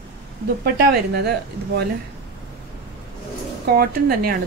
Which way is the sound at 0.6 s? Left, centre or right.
Right.